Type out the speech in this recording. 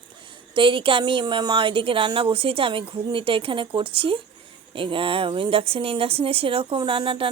তো এদিকে আমি মা ওইদিকে রান্না বসিয়েছে, আমি ঘুগনিটা এখানে করছি। ইন্ডাকশানে সেরকম রান্নাটা।